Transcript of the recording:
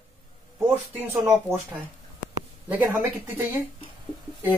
Post 309 post है, लेकिन हमें कितनी चाहिए?